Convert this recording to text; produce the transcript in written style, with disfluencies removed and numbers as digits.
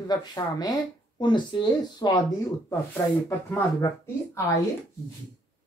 विवक्षा में उनसे स्वादि उत्पन्न प्रथमा विभक्ति आएगी।